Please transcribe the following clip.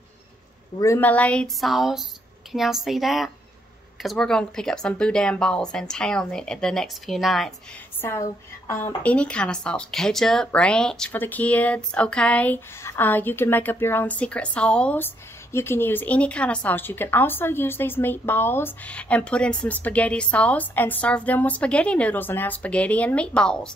Remoulade sauce. Can y'all see that? Because we're going to pick up some boudin balls in town the next few nights. So any kind of sauce, ketchup, ranch for the kids, okay? You can make up your own secret sauce. You can use any kind of sauce. You can also use these meatballs and put in some spaghetti sauce and serve them with spaghetti noodles and have spaghetti and meatballs.